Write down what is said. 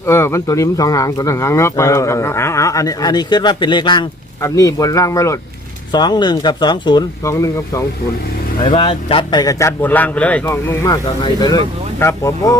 เออมันตัวนี้มันสองหางตัวนั้นหางเนาะไปแล้วครับเนาะ เอาอันนี้คิดว่าเป็นเลขล่าง อันนี้บนล่างไปรถ 21กับ20 21กับ20 หมายว่าจัดไปกับจัดบนล่างไปเลย ลองลงมากกับให้ไปเลย ครับผมโอ้